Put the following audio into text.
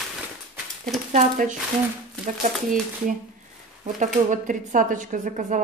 Тридцаточку за копейки. Вот такую вот тридцаточку заказала.